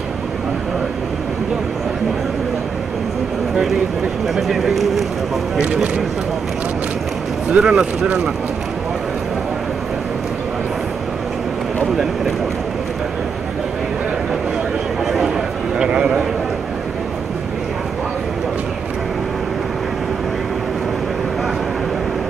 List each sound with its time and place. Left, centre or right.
4.4 s speech: centre
7.5 s speech: centre
15.8 s a sound: centre